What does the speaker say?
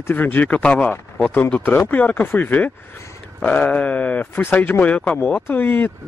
Teve um dia que eu tava voltando do trampo e a hora que eu fui ver, fui sair de manhã com a moto e